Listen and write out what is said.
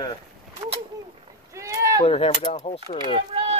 Clear hammer down holster.